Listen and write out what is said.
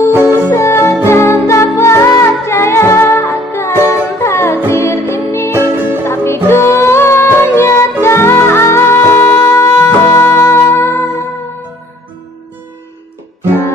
Seakan tak percaya akan takdir ini, tapi kenyataan.